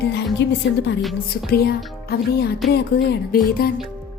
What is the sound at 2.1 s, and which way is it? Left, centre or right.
A woman's voice, left.